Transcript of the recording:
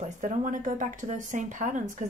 They don't want to go back to those same patterns because